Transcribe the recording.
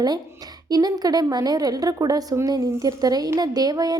ಇನ್ನೊಂದು ಕಡೆ ಮನೆಯವರೆಲ್ಲರೂ ಕೂಡ ಸುಮ್ಮನೆ ನಿಂತಿರ್ತಾರೆ. ಇನ್ನು ದೇವಯ್ಯ.